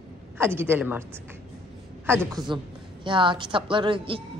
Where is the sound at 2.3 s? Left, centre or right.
Centre.